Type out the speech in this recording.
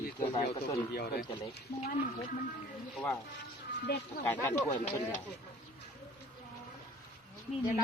เกินไปก็ต้นจะเล็ก เมื่อวานมันหดมัน เพราะว่า เด็ด การกั้นกล้วยมันต้นใหญ่ นี่